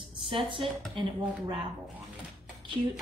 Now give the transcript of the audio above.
Sets it and it won't ravel on you. Cute.